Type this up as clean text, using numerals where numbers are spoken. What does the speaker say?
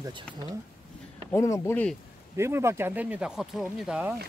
쳐서. 오늘은 물이 네 물밖에 안 됩니다. 곧 들어옵니다.